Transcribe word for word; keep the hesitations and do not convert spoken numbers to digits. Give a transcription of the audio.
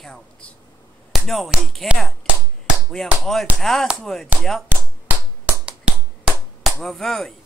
Accounts. No, he can't. We have hard passwords, yep. We're very,